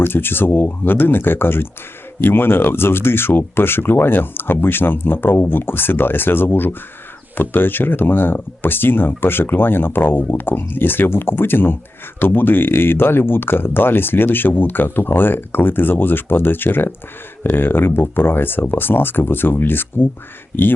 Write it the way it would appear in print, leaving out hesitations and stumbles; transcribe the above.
Проти часового годинника, як кажуть. І в мене завжди, що перше клювання обычно на праву вудку всегда. Якщо я завожу під очерет, у мене постійно перше клювання на праву вудку. Якщо я вудку витягну, то буде і далі вудка, далі слідуща вудка. Але коли ти завозиш під очерет, риба впирається в оснастки, в оцю в ліску, і